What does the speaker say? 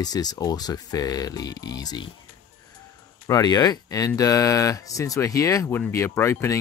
This is also fairly easy. Rightio, and since we're here, wouldn't be a Bropening